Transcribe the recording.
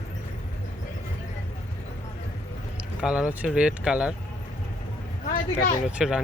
Colour হচ্ছে red colour, তারপর হচ্ছে রানি।